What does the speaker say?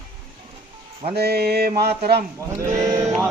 Vande Mataram.